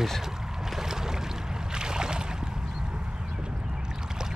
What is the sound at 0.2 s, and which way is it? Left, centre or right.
Boat, centre.